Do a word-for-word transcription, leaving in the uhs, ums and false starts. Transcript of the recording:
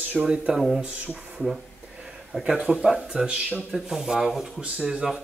Sur les talons, souffle. À quatre pattes, chien tête en bas, retroussez les orteils.